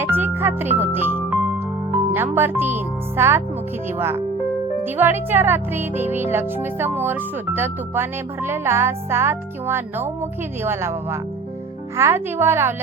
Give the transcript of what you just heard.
याची खात्री होते. नंबर 3, सातमुखी दिवा. दिवाळीच्या रात्री देवी लक्ष्मी समोर शुद्ध तुपाने भरलेला 7 किंवा 9 मुखी दिवा लावावा. हा दिवा लावल्या.